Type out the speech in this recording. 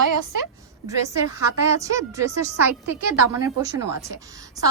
আছে, ড্রেসের হাতায় আছে, ড্রেসের সাইড থেকে দামানের পোর্শনও আছে।